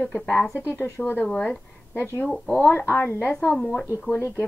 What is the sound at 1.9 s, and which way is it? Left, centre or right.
A woman's voice, left.